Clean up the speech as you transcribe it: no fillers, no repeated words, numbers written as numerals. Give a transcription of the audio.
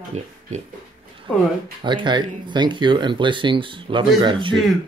Yeah. All right. Okay, thank you and blessings, love and gratitude.